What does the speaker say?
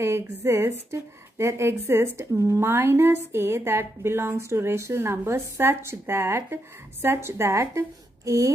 There exists minus a that belongs to rational numbers such that a